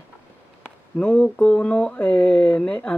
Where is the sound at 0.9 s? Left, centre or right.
Centre.